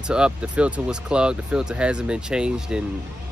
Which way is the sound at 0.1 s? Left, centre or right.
Centre.